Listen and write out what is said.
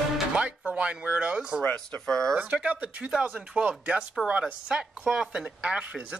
Mike for Wine Weirdos. Christopher. Let's check out the 2012 Desparada Sackcloth and Ashes.